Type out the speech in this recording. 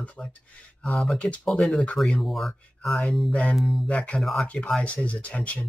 Conflict, but gets pulled into the Korean War, and then that kind of occupies his attention.